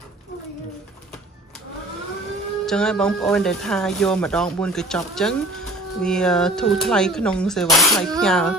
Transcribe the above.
ចឹងហើយបងប្អូនដែលថាយកម្ដង4កញ្ចប់ចឹងវាធូរថ្លៃក្នុងសេវាថ្លៃផ្ញើ។